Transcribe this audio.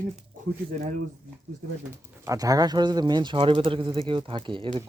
খুঁজে যায় না বুঝতে পারবি। আর ঢাকা শহরে যদি মেন শহরের ভেতরে যদি কেউ থাকে, এই যে।